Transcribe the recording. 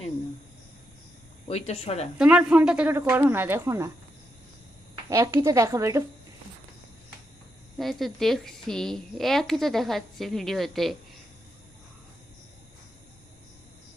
না, ওইটা সরা। তোমার ফোনটা থেকে একটু করো না, দেখো না, একই তো দেখাবে এটা। এই তো দেখছি, একই তো দেখাচ্ছে ভিডিওতে।